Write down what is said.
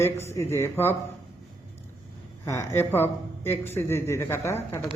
X, এই যে F of, হ্যাঁ, F of x, এই যে এটা কাটা কাটা।